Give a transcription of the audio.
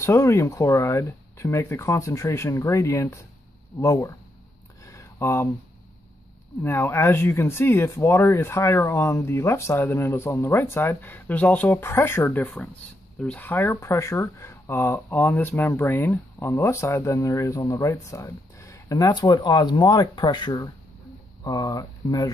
Sodium chloride to make the concentration gradient lower. Now, as you can see, if water is higher on the left side than it is on the right side, there's also a pressure difference. There's higher pressure on this membrane on the left side than there is on the right side. And that's what osmotic pressure measures.